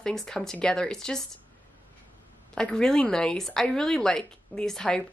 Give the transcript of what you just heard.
Things come together. It's just like really nice. I really like these type